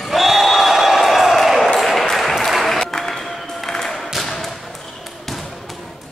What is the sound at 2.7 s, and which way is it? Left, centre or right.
Music, centre.